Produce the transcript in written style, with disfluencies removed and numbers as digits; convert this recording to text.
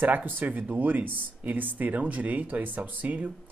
Será que os servidores, eles terão direito a esse auxílio?